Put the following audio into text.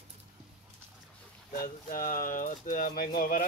Mày ngồi vào đó.